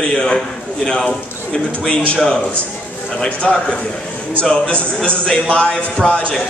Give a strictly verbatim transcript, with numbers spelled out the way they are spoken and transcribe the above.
Video, you know, in between shows. I'd like to talk with you. So this is this is a live project.